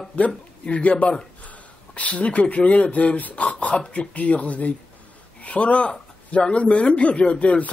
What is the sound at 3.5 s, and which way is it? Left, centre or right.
Speech, left.